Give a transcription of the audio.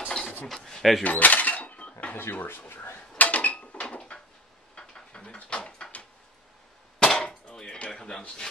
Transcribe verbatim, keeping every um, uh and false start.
As you were. As you were, soldier. Okay, maybe it's going. Oh yeah, I gotta come down just a